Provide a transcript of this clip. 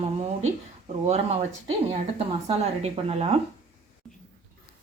நம்ம மூடி ஒரு ஓரமாக வச்சுட்டு இனி அடுத்த மசாலா ரெடி பண்ணலாம்.